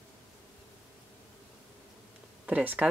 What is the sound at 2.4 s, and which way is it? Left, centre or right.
Speech, right.